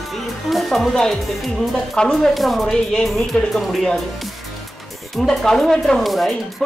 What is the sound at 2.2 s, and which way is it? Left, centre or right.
Speech, centre.